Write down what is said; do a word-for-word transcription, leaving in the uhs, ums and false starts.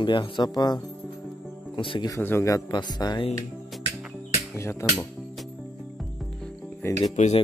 Gambiarra só pra conseguir fazer o gado passar e já tá bom. Aí depois é.